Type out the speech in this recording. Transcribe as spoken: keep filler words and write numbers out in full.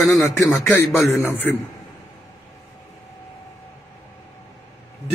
Na tema kai balo na fema.